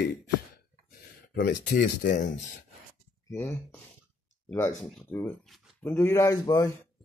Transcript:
From its tear stains. Yeah? He likes him to do it. Go and do your eyes, boy.